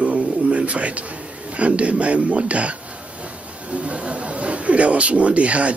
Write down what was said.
Women fight. And then my mother, there was one they had.